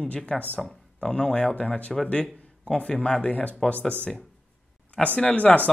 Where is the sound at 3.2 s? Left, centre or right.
Left.